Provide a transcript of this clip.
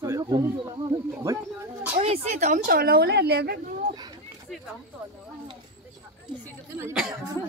Ôi, seat awm tawh lo le le vek.